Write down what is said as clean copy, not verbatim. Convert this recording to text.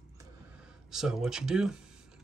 So what you do